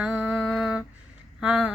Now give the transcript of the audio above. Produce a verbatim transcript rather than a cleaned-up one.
ఆ.